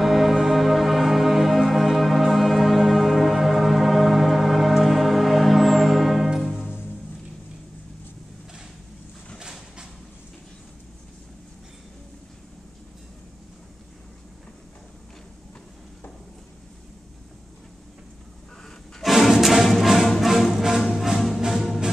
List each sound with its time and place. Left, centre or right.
0.0 s music: centre
9.4 s a sound: centre
19.0 s music: centre